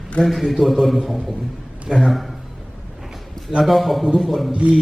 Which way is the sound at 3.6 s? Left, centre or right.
Centre.